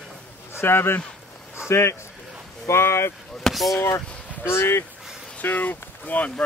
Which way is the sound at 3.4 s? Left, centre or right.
Centre.